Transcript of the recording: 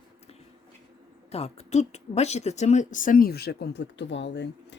Так, тут, бачите, це ми самі вже комплектували.